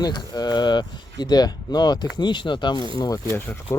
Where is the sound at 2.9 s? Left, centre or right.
Left.